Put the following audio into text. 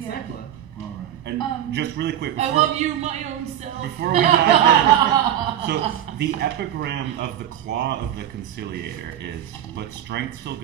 Sekla. All right. And just really quick, I love you, my own self. Before we dive in, so the epigram of the Claw of the Conciliator is, "But strength still